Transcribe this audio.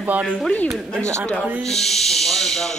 Body. What are you even And I put it.